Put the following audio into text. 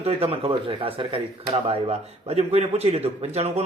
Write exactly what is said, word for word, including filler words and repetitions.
તોય તમને ખબર છે કે આ સરકારી ખરાબ આવ્યા. બાજુમાં કોઈને પૂછી લીધું, પંચાણું કોનું?